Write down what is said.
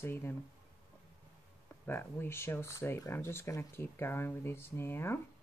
See them, but we shall see. But I'm just going to keep going with this now.